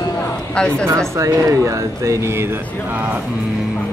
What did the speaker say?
I was so Kansai area, they need.